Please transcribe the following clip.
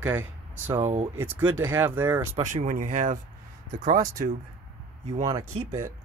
Okay, so it's good to have there, especially when you have the Crosstube. You want to keep it.